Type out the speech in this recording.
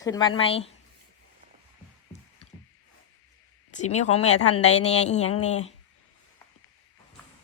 ขึ้นบ้านใหม่ สิมีของแม่ท่านใดแน่อีหยังแน่